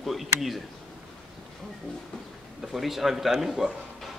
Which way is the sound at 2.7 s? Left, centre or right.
Centre.